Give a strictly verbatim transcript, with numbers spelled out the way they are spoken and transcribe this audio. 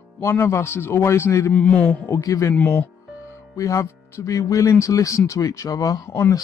One of us is always needing more or giving more. We have to be willing to listen to each other, honestly.